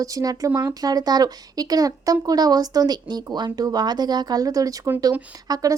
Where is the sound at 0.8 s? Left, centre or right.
Right.